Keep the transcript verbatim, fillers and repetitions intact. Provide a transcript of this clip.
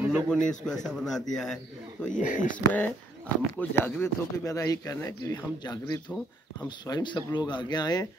हम लोगों ने इसको ऐसा बना दिया है। तो ये इसमें हमको जागृत होकर मेरा ये कहना है कि हम जागृत हों, हम स्वयं सब लोग आगे आएँ।